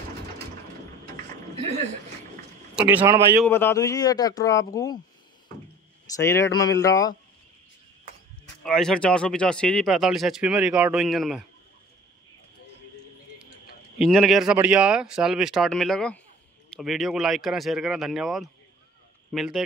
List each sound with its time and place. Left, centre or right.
1.5 s a sound: right
2.7 s speech: centre
3.4 s speech: centre
6.0 s speech: centre
8.6 s speech: centre
13.9 s speech: centre